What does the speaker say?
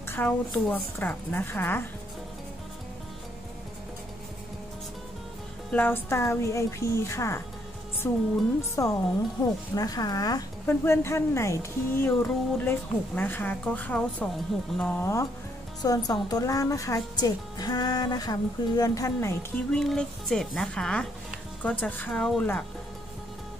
เข้าตัวกลับนะคะ ลาวสตาร์ VIP ค่ะ 026 นะคะ เพื่อนๆท่านไหนที่รูดเลข 6 นะคะ ก็เข้า 26 เนาะส่วน 2 ตัวล่างนะคะ 75 นะคะเพื่อนท่านไหนที่วิ่งเลข 7 นะคะ ก็จะเข้าหลัก